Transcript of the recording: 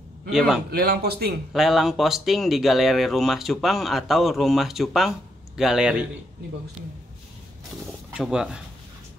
Iya, Bang. Lelang posting. Lelang posting di Galeri Rumah Cupang atau Rumah Cupang Galeri. Ini bagus nih. Tuh, coba.